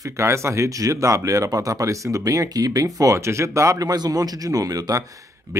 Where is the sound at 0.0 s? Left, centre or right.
Right.